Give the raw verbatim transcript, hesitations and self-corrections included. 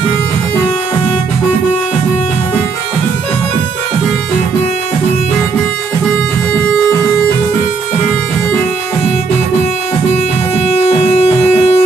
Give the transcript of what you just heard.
(no speech)